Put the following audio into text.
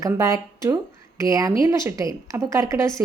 Welcome back to Gayami Leisure Time. അപ്പോൾ കർക്കിടക.